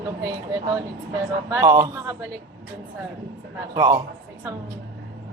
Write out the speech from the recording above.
Kay Kuya Tolits, pero para din makabalik dun sa passion. Sa isang